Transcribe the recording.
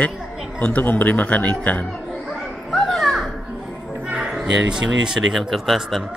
Untuk memberi makan ikan. Ya, di sini disediakan kertas dan.